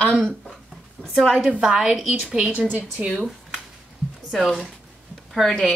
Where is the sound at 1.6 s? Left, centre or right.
Centre.